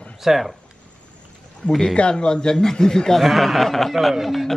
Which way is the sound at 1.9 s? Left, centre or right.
Left.